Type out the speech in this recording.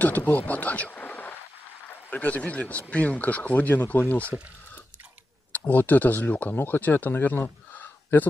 Это была подача. Ребята, видели? Спиннинг аж к воде наклонился. Вот это злюка. Ну, хотя это, наверное, это